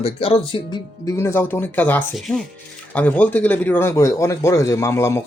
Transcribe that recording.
আরও বিভিন্ন যাবতীয় অনেক কাজ আছে। হ্যাঁ, আমি বলতে গেলে ভিডিওটা অনেক বড়, অনেক বড় হয়ে যায়। মামলা।